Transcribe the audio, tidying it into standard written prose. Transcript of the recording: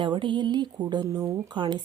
ದವಡೆಯಲ್ಲಿ ಕೂಡ ನೋವು.